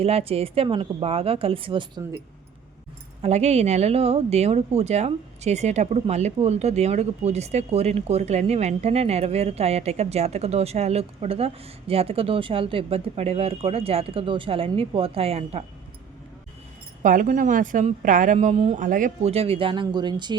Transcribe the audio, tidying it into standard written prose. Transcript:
ఇలా చేస్తే మనకు బాగా కలిసి వస్తుంది. అలాగే ఈ నెలలో దేవుడి పూజ చేసేటప్పుడు మల్లెపూలతో దేవుడికి పూజిస్తే కోరిన కోరికలన్నీ వెంటనే నెరవేరుతాయట. ఇక జాతక దోషాలతో ఇబ్బంది పడేవారు కూడా జాతక దోషాలన్నీ పోతాయంట. పాల్గొన మాసం ప్రారంభము అలాగే పూజ విధానం గురించి.